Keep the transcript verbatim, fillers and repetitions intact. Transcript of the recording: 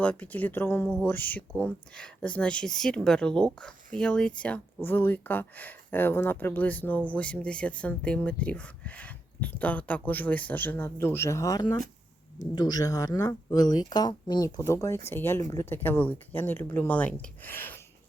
В п'ятилітровому горщику. Значить, сільберлок, ялиця велика, вона приблизно вісімдесят сантиметрів. Тут також висаджена, дуже гарна, дуже гарна, велика. Мені подобається, я люблю таке велике, я не люблю маленьке.